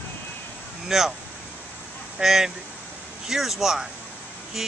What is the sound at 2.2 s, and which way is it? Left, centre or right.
Speech, centre.